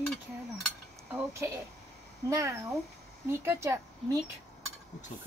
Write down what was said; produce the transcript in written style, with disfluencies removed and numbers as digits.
แครอทโอเค Now มีก็จะ mix Looks like